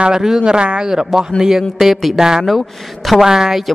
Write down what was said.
រឿងរ៉ាវរបស់នាងទេពធីតានោះថ្វាយ។